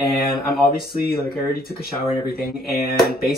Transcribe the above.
And I'm obviously, like, I already took a shower and everything, and basically